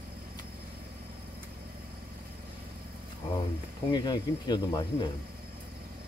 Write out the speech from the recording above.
아, 통일시장의 김치전도 맛있네.